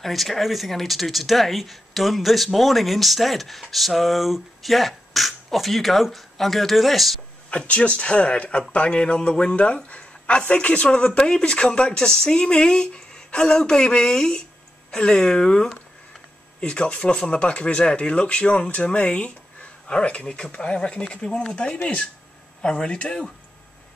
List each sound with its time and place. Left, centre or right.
0.0 s speech: centre
7.4 s speech: left
22.6 s speech: centre